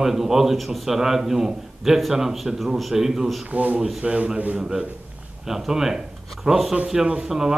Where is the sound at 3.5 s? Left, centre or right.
Right.